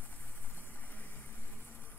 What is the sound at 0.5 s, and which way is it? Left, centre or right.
Vehicle, left.